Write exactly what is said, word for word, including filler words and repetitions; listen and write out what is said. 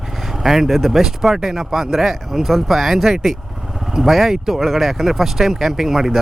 And the best part ಏನಪ್ಪ ಅಂದರೆ, ಒಂದು ಸ್ವಲ್ಪ ಆ್ಯಂಗ್ಸೈಟಿ, ಭಯ ಇತ್ತು ಒಳಗಡೆ. ಯಾಕಂದರೆ first time camping ಮಾಡಿದ್ದಲ್ಲ.